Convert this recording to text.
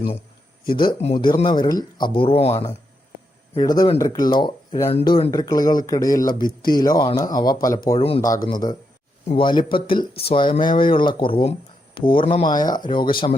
ഇത് മുതിർന്നവരിൽ അപൂർവമാണ്. ഇടത് വെൻട്രിക്കിളിലോ രണ്ട് വെൻട്രിക്കിളുകൾക്കിടയിലുള്ള ഭിത്തിയിലോ ആണ് അവ പലപ്പോഴും ഉണ്ടാകുന്നത്. വലിപ്പത്തിൽ സ്വയമേവയുള്ള കുറവും പൂർണ്ണമായ രോഗശമനവും.